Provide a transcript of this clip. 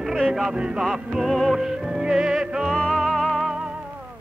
Frega della società.